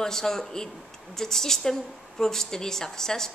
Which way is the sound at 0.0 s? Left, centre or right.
Centre.